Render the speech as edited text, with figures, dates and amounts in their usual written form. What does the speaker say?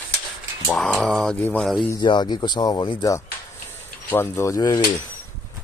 ¡Buah! ¡Qué maravilla! ¡Qué cosa más bonita! Cuando llueve.